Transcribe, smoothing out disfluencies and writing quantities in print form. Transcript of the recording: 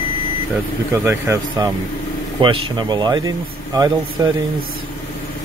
That's because I have some questionable idle settings.